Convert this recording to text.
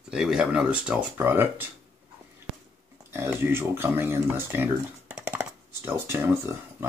Today we have another Stealth product. As usual, coming in the standard Stealth tin with a